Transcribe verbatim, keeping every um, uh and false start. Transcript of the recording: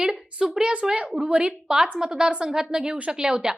सुप्रिया सुळे उर्वरित पाच मतदारसंघातनं घेऊ शकल्या होत्या.